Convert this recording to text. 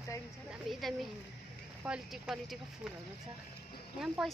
दामी दामी क्वालिटी क्वालिटीको फुलहरू छ। यहाँ पनि।